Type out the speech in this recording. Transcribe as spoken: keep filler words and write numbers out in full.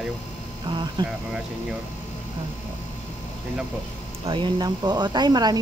Ah. Sa mga senior. Yun lang po. O, yun lang po. O, tay, maraming